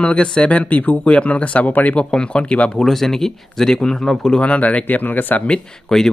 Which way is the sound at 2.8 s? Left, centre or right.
Centre.